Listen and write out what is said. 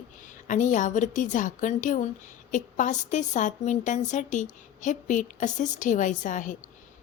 आणि यावरती झाकण ठेवून एक 5 ते 7 मिनिटांसाठी हे पीठ असेच ठेवायचं आहे.